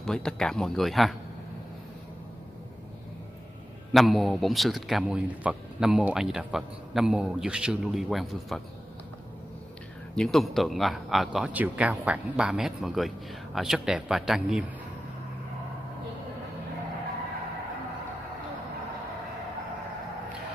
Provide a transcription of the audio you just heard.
Với tất cả mọi người ha. Nam mô Bổn Sư Thích Ca Mâu Ni Phật. Nam mô A Di Đà Phật. Nam mô Dược Sư Lưu Ly Quang Vương Phật. Những tôn tượng có chiều cao khoảng 3 mét mọi người, rất đẹp và trang nghiêm.